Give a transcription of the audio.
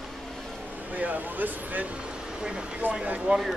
But yeah, will this fit? Wait a minute, you going with water?